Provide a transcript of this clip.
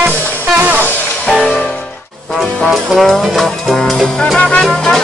(no speech)